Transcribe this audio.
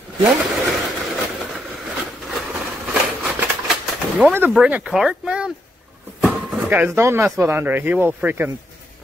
You want me to bring a cart, man? Guys, don't mess with Andre. He will freaking...